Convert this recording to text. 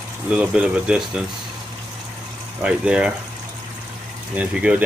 A little bit of a distance right there. And if you go